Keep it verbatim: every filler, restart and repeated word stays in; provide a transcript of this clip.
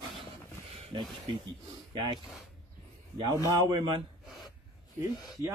Netjes, Pietie. Kijk. Jouw mouw weer, man. Is? Ja.